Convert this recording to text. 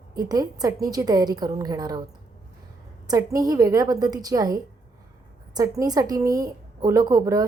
इथे चटणीची तयारी करून घेणार आहोत. चटणी ही वेगळ्या पद्धतीची आहे. चटणीसाठी मी ओलं खोबरं,